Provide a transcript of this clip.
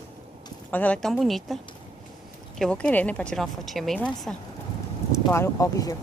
Mas ela é tão bonita que eu vou querer, né? Pra tirar uma fotinha bem massa. Claro, óbvio.